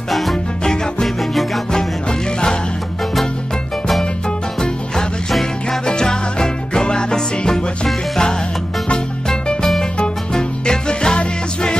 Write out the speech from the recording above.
Fine. You got women on your mind. Have a drink, have a drive, go out and see what you can find. If a daddy's rich.